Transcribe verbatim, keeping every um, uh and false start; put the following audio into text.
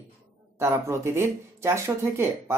তারা প্রতিদিন চারশো থেকে।